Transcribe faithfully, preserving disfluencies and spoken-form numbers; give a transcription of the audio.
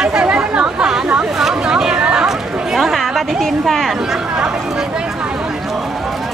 น้องขาน้องน้องน้อง น้องขาปฏิทินค่ะ